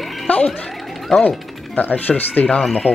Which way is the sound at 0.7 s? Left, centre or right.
Centre.